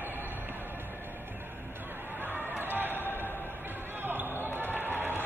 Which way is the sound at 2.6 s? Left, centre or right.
Right.